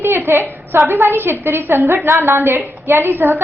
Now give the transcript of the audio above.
येथे स्वाभिमानी शेतकरी संघटना नांदेड यांनी सहकार.